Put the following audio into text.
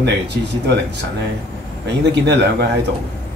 例如次次都係凌晨咧，永遠都見到兩個人喺度。